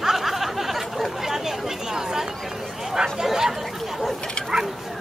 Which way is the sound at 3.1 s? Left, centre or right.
Centre.